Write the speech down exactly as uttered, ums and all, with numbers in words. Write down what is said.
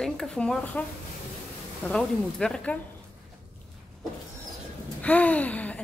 Tanken voor morgen. Rodi moet werken. En